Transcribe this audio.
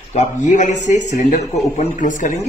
तो आप ये वाले से सिलेंडर को ओपन क्लोज करेंगे।